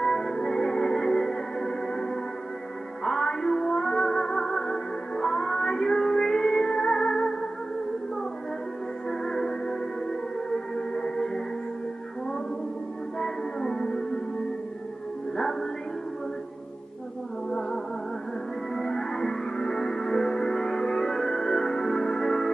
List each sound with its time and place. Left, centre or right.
0.0 s music: centre
9.2 s music: centre
13.2 s music: centre
15.3 s music: centre
17.5 s music: centre
18.8 s music: centre